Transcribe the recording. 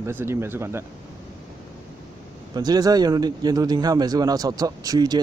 北市立美术馆站。本次列车沿途停靠美术馆到草草区间。